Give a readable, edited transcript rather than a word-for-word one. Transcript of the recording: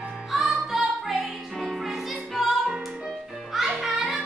All the rage in Francis Ball. I had a